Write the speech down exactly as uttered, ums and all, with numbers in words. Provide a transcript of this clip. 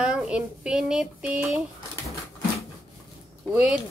Ang Infinity with